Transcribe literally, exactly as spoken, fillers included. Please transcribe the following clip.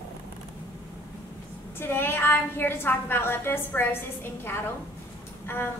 Today I'm here to talk about leptospirosis in cattle. Um,